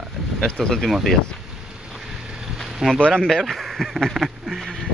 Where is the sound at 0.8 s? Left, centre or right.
Centre.